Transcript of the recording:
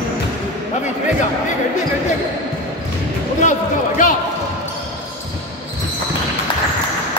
Dawid, biegaj, biegaj, biegaj, biegaj! Od razu, dawaj, gaz!